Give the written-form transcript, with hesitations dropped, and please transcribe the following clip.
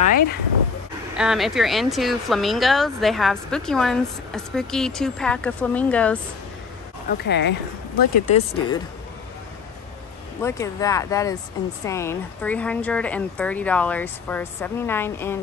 If you're into flamingos, they have spooky ones, a spooky 2-pack of flamingos. Okay, look at this dude. Look at that. That is insane. $330 for a 79-inch.